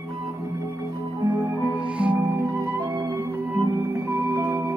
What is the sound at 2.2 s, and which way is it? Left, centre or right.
Music, right.